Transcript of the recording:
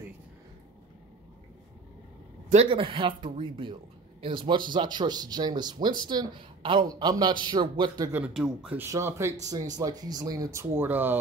They're going to have to rebuild. And as much as I trust Jameis Winston, I'm not sure what they're going to do because Sean Payton seems like he's leaning toward